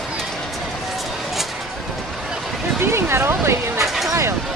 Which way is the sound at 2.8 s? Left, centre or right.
Right.